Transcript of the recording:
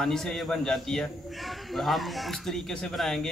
आसानी से ये बन जाती है और हम उस तरीके से बनाएंगे।